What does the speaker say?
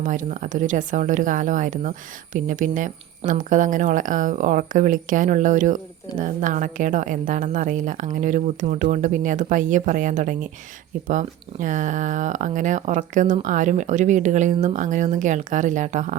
അതൊരു രസമുള്ളൊരു കാലമായിരുന്നു. പിന്നെ പിന്നെ നമുക്കതങ്ങനെ ഉറക്കെ വിളിക്കാനുള്ള ഒരു നാണക്കേടോ എന്താണെന്നറിയില്ല, അങ്ങനെ ഒരു ബുദ്ധിമുട്ട് കൊണ്ട് പിന്നെ അത് പയ്യെ പറയാൻ തുടങ്ങി. ഇപ്പം അങ്ങനെ ഉറക്കെയൊന്നും ആരും ഒരു വീടുകളിൽ നിന്നും അങ്ങനെയൊന്നും കേൾക്കാറില്ല കേട്ടോ.